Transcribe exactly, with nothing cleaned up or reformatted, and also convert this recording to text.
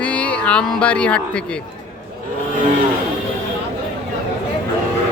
আমবাড়ি হাট থেকে।